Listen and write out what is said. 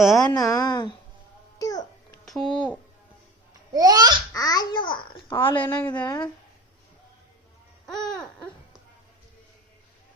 ಏನಾ? ಥೂ. ಹಾಲು ಏನಾಗಿದೆ?